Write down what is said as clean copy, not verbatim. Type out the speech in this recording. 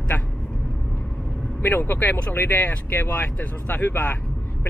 Minun kokemus oli DSG-vaihteesta hyvää.